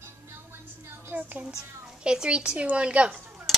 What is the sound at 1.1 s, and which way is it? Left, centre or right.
Speech, right.